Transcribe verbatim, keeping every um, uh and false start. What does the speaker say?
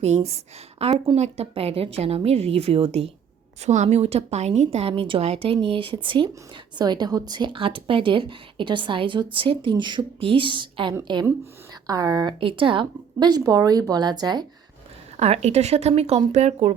Wings আর কোনো একটা প্যাডের যেন আমি রিভিউ দিই। সো আমি ওইটা পাইনি, তাই আমি জয়াটাই নিয়ে এসেছি। সো এটা হচ্ছে আট প্যাডের, এটার সাইজ হচ্ছে তিনশো বিশ এম এম, আর এটা বেশ বড়ই বলা যায়। আর এটার সাথে আমি কম্পেয়ার করব।